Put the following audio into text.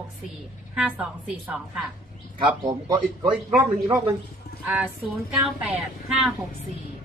64 5242 ค่ะ ครับผมก็อีกรอบหนึ่งอีกรอบหนึ่ง 098 564